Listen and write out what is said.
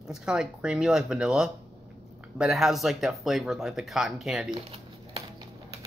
It's kind of like creamy, like vanilla, but it has like that flavor, like the cotton candy.